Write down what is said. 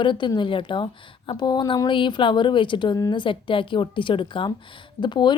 പോരത്തൊന്നുമില്ല കേട്ടോ. അപ്പോൾ നമ്മൾ ഈ ഫ്ലവർ വെച്ചിട്ടൊന്ന് സെറ്റാക്കി ഒട്ടിച്ചെടുക്കാം. ഇത്.